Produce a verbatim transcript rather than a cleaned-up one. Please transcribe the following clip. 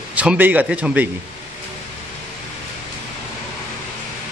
전배기 같아요, 전배기.